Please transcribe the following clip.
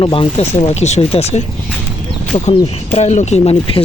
ভাঙতেছে বা কিছু হইতেছে, তখন প্রায় লোকই মানে।